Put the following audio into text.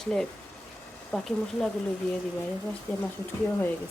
আসলে বাকি মশলাগুলো দিয়ে দিবা। এ পাশ দিয়ে আমার শুটকিও হয়ে গেছে।